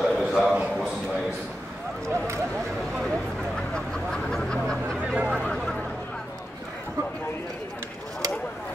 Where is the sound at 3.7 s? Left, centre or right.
Centre.